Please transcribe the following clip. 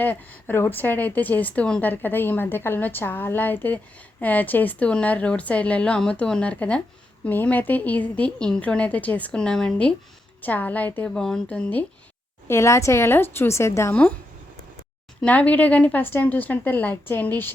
Road side అయితే చేస్తూ ఉంటారు కదా, ఈ మధ్యకాలంలో చాలా అయితే చేస్తూ ఉన్నారు, రోడ్ సైడ్లలో అమ్ముతూ ఉన్నారు కదా. మేమైతే ఇది ఇంట్లోనైతే చేసుకున్నామండి. చాలా అయితే బాగుంటుంది. ఎలా చేయాలో చూసేద్దాము. నా వీడియో కానీ ఫస్ట్ టైం చూసినట్లయితే లైక్ చేయండి.